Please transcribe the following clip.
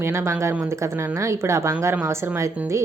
మీనా బంగారం ఉంది కదా నాన్న, ఇప్పుడు ఆ బంగారం అవసరం అవుతుంది.